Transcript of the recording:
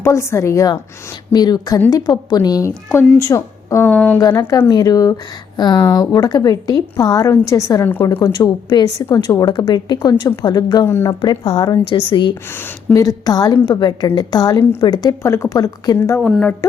కంపల్సరిగా మీరు కందిపప్పుని కొంచెం గనక మీరు ఉడకబెట్టి పారుంచేసారనుకోండి, కొంచెం ఉప్పు వేసి కొంచెం ఉడకబెట్టి కొంచెం పలుగ్గా ఉన్నప్పుడే పారుంచేసి మీరు తాలింపు పెట్టండి. తాలింపు పెడితే పలుకు పలుకు కింద ఉన్నట్టు.